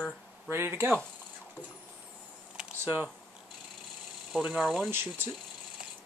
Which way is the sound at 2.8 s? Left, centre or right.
Centre.